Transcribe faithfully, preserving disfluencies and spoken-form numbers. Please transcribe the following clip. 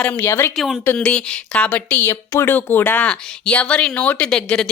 ఎవరికి ఉంటుంది? కాబట్టి ఎప్పుడూ కూడా ఎవరి నోటి దగ్గర.